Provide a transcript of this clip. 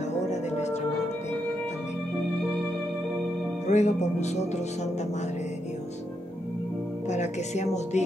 La hora de nuestra muerte. Amén. Ruega por nosotros, Santa Madre de Dios, para que seamos dignos.